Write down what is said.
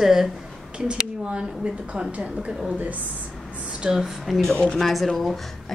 To continue on with the content. Look at all this stuff. I need to organize it all. I